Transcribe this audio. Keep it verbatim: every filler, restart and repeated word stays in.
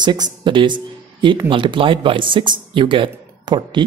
six, that is eight multiplied by six, you get forty.